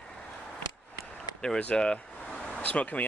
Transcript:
There was smoke coming